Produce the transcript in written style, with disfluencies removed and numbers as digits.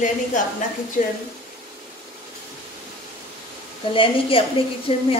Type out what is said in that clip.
कल्याणी का अपना किचन, कल्याणी के अपने किचन में।